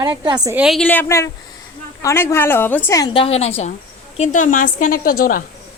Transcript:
আর একটা আছে, এইগুলি আপনার অনেক ভালো, বুঝছেন? দেখেন আইসা, কিন্তু মাঝখানে একটা জোড়া।